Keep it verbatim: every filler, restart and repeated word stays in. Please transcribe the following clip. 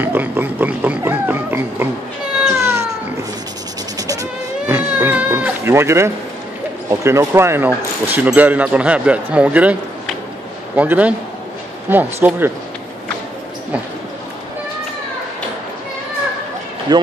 You wanna get in? Okay, no crying though. Well, see, no daddy not gonna have that. Come on, get in. Wanna get in? Come on, let's go over here. Come on. You don't